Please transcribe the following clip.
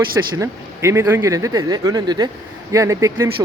Koçtaşı'nın Emin Öngören'de de önünde de yani beklemiş.